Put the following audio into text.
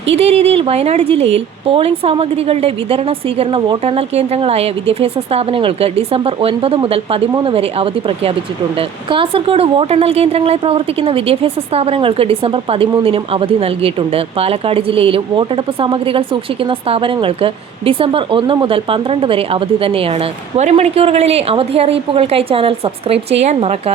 ഇതേ രീതിയിൽ വയനാട് ജില്ലയിൽ പോളിംഗ് സാമഗ്രികളുടെ വിതരണ, സ്വീകരണ, വോട്ടെണ്ണൽ കേന്ദ്രങ്ങളായ വിദ്യാഭ്യാസ സ്ഥാപനങ്ങൾക്ക് ഡിസംബർ 9 മുതൽ 13 വരെ അവധി പ്രഖ്യാപിച്ചിട്ടുണ്ട്. കാസർഗോഡ് വോട്ടെണ്ണൽ കേന്ദ്രങ്ങളായി പ്രവർത്തിക്കുന്ന വിദ്യാഭ്യാസ സ്ഥാപനങ്ങൾക്ക് ഡിസംബർ 13-നും അവധി നൽകിയിട്ടുണ്ട്. പാലക്കാട് ജില്ലയിലും വോട്ടെടുപ്പ് സാമഗ്രികൾ സൂക്ഷിക്കുന്ന സ്ഥാപനങ്ങൾക്ക് ഡിസംബർ 1 മുതൽ 12 വരെ അവധി തന്നെയാണ്. വരും മണിക്കൂറുകളിലെ അവധി അറിയിപ്പുകൾക്കായി ചാനൽ സബ്സ്ക്രൈബ് ചെയ്യാൻ മറക്കാതെ.